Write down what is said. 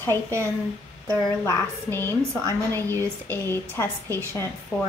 Type in their last name. So I'm going to use a test patient for